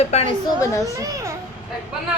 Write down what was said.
પાણી શું બનાવશે? કંઈક.